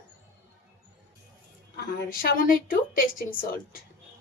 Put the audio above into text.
আর সামান্য একটু testing salt.